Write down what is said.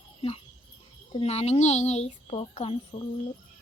ഇത് നനഞ്ഞു കഴിഞ്ഞാൽ ഈ സ്പോക്കാണ് ഫുള്ള്.